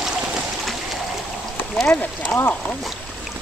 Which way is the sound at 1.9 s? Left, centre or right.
Left.